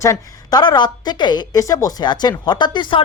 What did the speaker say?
তারা রাত থেকে এসে বসে আছেন। হঠাৎই।